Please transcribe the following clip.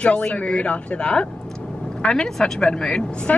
Jolly mood after that. I'm in such a better mood. So